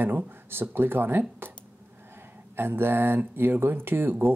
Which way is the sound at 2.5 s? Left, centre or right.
Right.